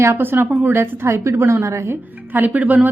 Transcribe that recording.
यापासून आपण हुरड्याचं थालीपीठ बनवणार आहे. थालीपीठ बनवत.